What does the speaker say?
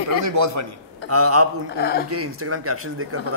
प्रभु बहुत फनी। आप उनके इंस्टाग्राम कैप्शन देखकर पता।